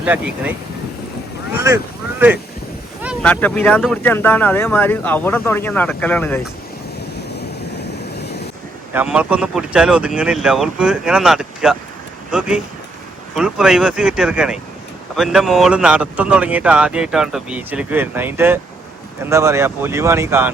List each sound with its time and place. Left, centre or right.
0.0 s speech: centre
1.6 s speech: centre
7.3 s vehicle: left
8.9 s speech: centre